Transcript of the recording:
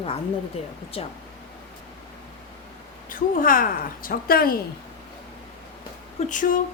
안 넣어도 돼요. 국장. 투하 적당히. 후추.